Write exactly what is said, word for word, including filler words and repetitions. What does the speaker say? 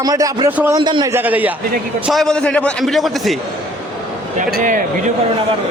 আমার এটা আপনার সমাধান দেন নাই জায়গা যাইয়া। সবাই বলতেছে এটা আমি ভিডিও করতেছি। আপনি ভিডিও করবেন আবার।